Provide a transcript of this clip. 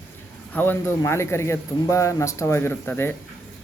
ಆ ಒಂದು ಮಾಲೀಕರಿಗೆ ತುಂಬ ನಷ್ಟವಾಗಿರುತ್ತದೆ.